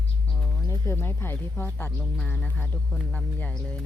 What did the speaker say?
อ๋อ นี่คือไม้ไผ่ที่พ่อตัดลงมานะคะ ทุกคนลำใหญ่เลย